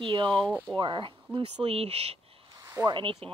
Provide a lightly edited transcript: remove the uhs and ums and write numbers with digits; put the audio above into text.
Heel or loose leash or anything.